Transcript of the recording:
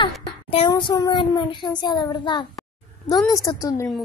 Tenemos una emergencia de verdad. ¿Dónde está todo el mundo?